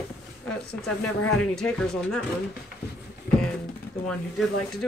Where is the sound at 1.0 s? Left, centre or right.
Left.